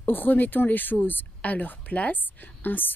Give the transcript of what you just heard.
Remettons les choses à leur place. Un